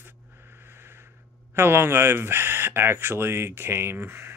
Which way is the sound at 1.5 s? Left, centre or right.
Right.